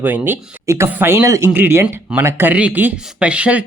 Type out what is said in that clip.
పోయింది. ఇక final ingredient మన కర్రీకి స్పెషల్.